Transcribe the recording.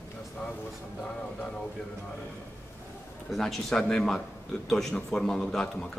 Na snagu 8 dana od dana objave u Narodnim novinama. Znači sad nema točnog formalnog datuma.